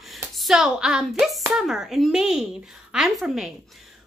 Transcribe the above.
So this summer in Maine, I'm from Maine.